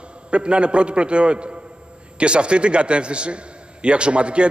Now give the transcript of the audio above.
Πρέπει να είναι πρώτη προτεραιότητα. Και σε αυτή την κατεύθυνση η αξιωματική.